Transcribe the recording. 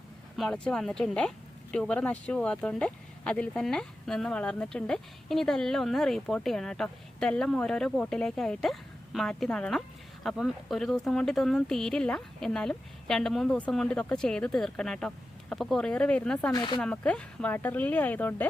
മുളച്ച് വന്നിട്ടുണ്ട്. ട്യൂബർ നശിച്ചു പോകാത്തതുകൊണ്ട് അതിൽ തന്നെ നിന്ന് വളർന്നിട്ടുണ്ട്. ഇനി ഇതെല്ലാം ഒന്ന് റീപോർട്ട് ചെയ്യണം കേട്ടോ. ഇതെല്ലാം ഓരോരോ പോട്ടിലേക്കായിട്ട് മാറ്റി നടണം. അപ്പം ഒരു ദിവസം കൊണ്ട് ഇതൊന്നും തീരില്ല, എന്നാലും 2-3 ദിവസം കൊണ്ട് ഇതൊക്കെ ചെയ്ത് തീർക്കണം കേട്ടോ. അപ്പോൾ കൊറിയർ വരുന്ന സമയത്ത് നമുക്ക് വാട്ടർ ലില്ലി ആയതുകൊണ്ട്